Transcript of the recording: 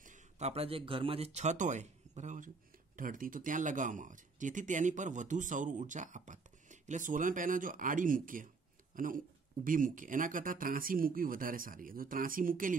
તો આપણા જે ઘરમાં જે છત હોય, બરાબર છે, ઢળતી, તો ત્યાં લગાવવામાં આવે છે, જેથી તેની પર વધુ સૌર ઉર્જા આપાત. એટલે સોલર પેનલ જો આડી મૂકીએ અને ઊભી મૂકીએ એના કરતાં ત્રાંસી મૂકવી વધારે સારી. જો ત્રાંસી મૂકેલી.